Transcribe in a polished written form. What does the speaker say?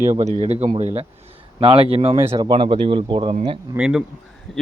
Video பதிவு எடுக்க முடியல. நாளைக்கு இன்னுமே சிறப்பான பதிவுகள் போடுறோமுங்க. மீண்டும்.